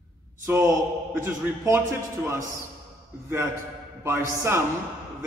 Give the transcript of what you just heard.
So it is reported to us that by some